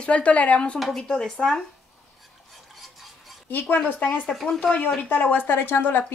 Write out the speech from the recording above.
Suelto, le agregamos un poquito de sal. Y cuando está en este punto, yo ahorita le voy a estar echando la